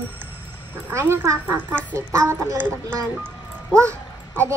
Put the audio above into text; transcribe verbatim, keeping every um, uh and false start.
Makanya kakak kasih tahu teman-teman. Wah, ada.